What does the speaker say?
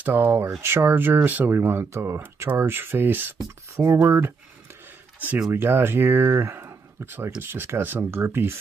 Install our charger. So we want the charge face forward. Let's see what we got here. Looks like it's just got some grippy